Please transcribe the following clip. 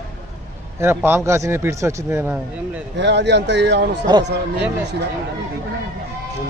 ఏమైనా పాము కాసిన పిడిచి వచ్చింది ఏమైనా? అది అంత.